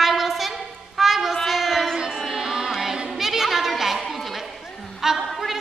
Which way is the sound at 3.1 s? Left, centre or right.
Centre.